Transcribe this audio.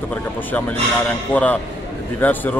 Perché possiamo eliminare ancora diversi errori.